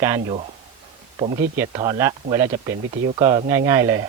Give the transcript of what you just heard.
การอยู่ ผมขี้เกียจถอดละ เวลาจะเปลี่ยนวิทยุก็ง่าย ๆ เลย